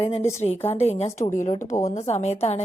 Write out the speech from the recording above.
പറയുന്നുണ്ട്, ശ്രീകാന്ത്, ഞാൻ സ്റ്റുഡിയോയിലോട്ട് പോകുന്ന സമയത്താണ്.